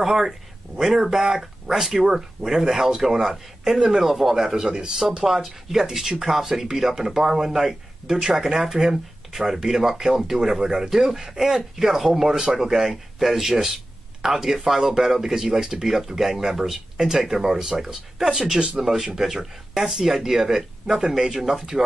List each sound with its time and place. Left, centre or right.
0.0 s speech: centre
4.6 s speech: right
5.2 s speech: centre
13.5 s speech: centre